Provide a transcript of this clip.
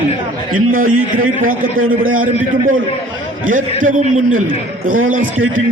ഇന്ന് ഈ great walkathon ഇവിടെ ആരംഭിക്കുമ്പോൾ ഏറ്റവും മുന്നിൽ റോളർ സ്കേറ്റിംഗ്.